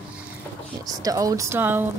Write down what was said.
It's the old style of